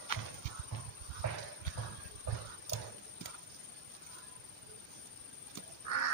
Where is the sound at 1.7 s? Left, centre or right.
Left.